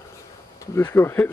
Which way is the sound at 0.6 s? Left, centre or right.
Centre.